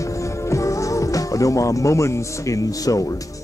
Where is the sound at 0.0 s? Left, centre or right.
Left.